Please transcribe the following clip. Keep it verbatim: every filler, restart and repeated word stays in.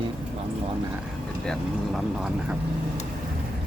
ร้อนๆนะฮะแดดๆร้อนๆนะครับ